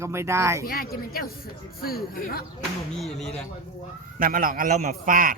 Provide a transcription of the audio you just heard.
ก็ไม่ได้ พี่อ้ายจะเป็นเจ้าสื่อเนาะ มันบ่มีอีหลีได้ นำอารมณ์อารมณ์มาฟาด